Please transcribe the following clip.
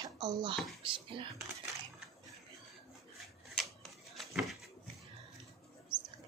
Allah. Bismillahirrahmanirrahim.